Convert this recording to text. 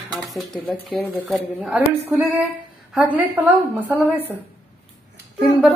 ಆರ್ಸಿಟ್ಟಿಲ್ಲ, ಕೇಳ್ಬೇಕು ಅರವಿಂದ್. ಅರವಿಂದ್ ಸ್ಕೂಲಿಗೆ ಹಾಕ್ಲಿ ಪಲಾವ್ ಮಸಾಲ ರೈಸ್ ತಿನ್.